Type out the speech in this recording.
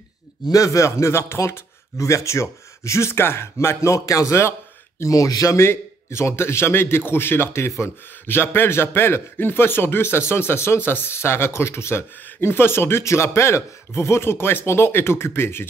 9h, 9h30, l'ouverture. Jusqu'à maintenant, 15h, ils ont jamais décroché leur téléphone. J'appelle, j'appelle. Une fois sur deux, ça sonne, ça sonne, ça raccroche tout seul. Une fois sur deux, tu rappelles, votre correspondant est occupé. J'ai